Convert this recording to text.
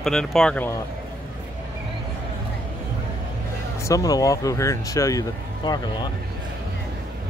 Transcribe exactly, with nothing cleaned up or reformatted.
In the parking lot. So I'm gonna walk over here and show you the parking lot.